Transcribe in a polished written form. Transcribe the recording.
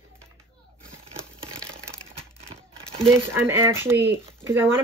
This I'm actually, because I want to